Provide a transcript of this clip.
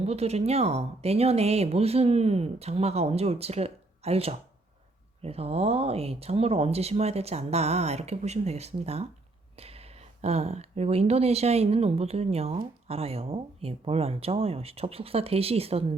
농부들은요, 내년에 몬순 장마가 언제 올지를 알죠. 그래서 예, 작물을 언제 심어야 될지 안다. 이렇게 보시면 되겠습니다. 아, 그리고 인도네시아에 있는 농부들은요, 알아요. 예, 뭘 알죠? 역시 접속사 that이 있었는데.